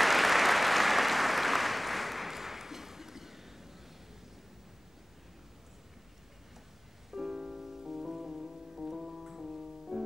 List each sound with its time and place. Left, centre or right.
0.0 s applause: centre
7.1 s music: centre